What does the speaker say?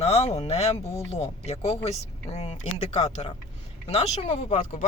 Не було якогось індикатора. В нашому випадку.